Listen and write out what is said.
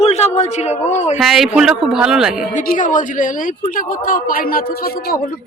ফুলটা বলছিল গো। হ্যাঁ, এই ফুলটা খুব ভালো লাগে। দীপিকা বলছিল এই ফুলটা কোথাও পাই না, থোকা থোকা হলুদ।